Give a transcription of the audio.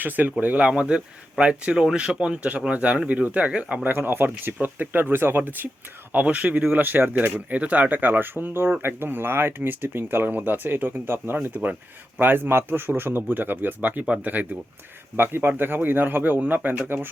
Sell করে। এগুলো আমাদের প্রাইস ছিল 1950, আপনারা জানেন ভিডিওতে আগে। আমরা এখন অফার দিচ্ছি, প্রত্যেকটা ড্রেসে অফার দিচ্ছি। অবশ্যই ভিডিওগুলো শেয়ার দিয়ে রাখবেন। এটা হচ্ছে আরেকটা কালার, সুন্দর একদম লাইট মিষ্টি পিঙ্ক কালারের মধ্যে আছে, এটাও কিন্তু আপনারা নিতে পারেন। প্রাইস মাত্র 1690 টাকা পিয়াস। বাকি পার্ট দেখাই দিব, বাকি পার্ট দেখাবো। ইনার হবে ওড়না, প্যান্টের কাপড়।